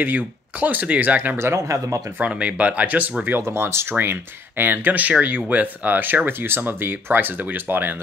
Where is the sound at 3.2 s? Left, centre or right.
Right.